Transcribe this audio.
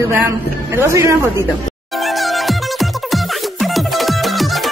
Vean, les voy a subir una fotito.